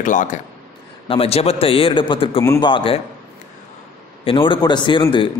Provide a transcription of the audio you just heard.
நம்ம ஜெபத்தை ஏறெடுப்பதற்கு முன்பாக என்னோடு கூட சேர்ந்து.